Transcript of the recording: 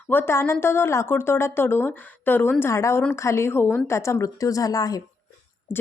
व त्यानंतर तो लाकूडतोडा तरुण झाडावरून खाली होऊन त्याचा मृत्यू झाला आहे.